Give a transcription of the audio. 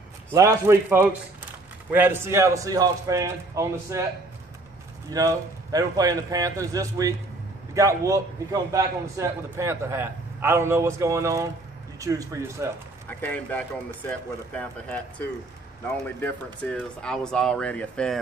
Last week, folks, we had a Seattle Seahawks fan on the set. You know, they were playing the Panthers. This week, he got whooped. He comes back on the set with a Panther hat. I don't know what's going on. You choose for yourself. I came back on the set with a Panther hat too. The only difference is I was already a fan.